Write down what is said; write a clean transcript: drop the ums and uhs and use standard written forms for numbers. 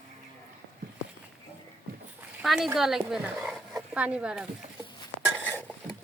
পানি দেওয়া লাগবে না, পানি বাড়াবে।